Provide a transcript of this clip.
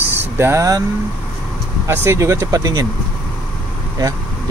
Dan AC juga cepat dingin ya.